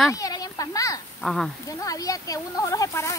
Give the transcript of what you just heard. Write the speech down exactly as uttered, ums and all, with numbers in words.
Era bien pasmada. Ajá. Yo no sabía que uno solo se paraba.